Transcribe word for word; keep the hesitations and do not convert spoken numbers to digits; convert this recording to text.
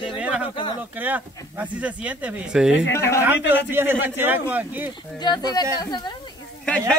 De veras, aunque no lo crea, así se siente, fíjate. Sí. En cambio, sí se siente algo aquí. Yo sí me causa risa.